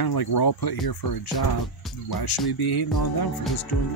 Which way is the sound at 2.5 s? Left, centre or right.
Left.